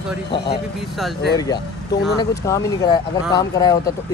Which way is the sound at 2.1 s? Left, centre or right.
Centre.